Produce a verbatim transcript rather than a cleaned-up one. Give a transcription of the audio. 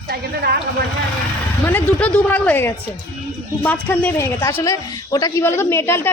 মানে দুটো দুভাগ হয়ে গেছে, মাঝখান দিয়ে ভেঙে গেছে। আসলে ওটা কি বলতো, মেটালটা।